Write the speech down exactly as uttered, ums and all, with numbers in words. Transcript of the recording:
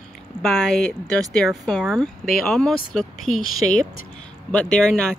by just their form. They almost look pea-shaped, but they're not.